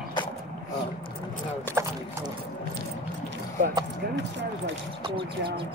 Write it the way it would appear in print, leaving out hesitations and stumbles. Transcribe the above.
And I was fine. But then it started like pouring down.